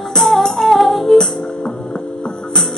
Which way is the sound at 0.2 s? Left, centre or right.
Centre.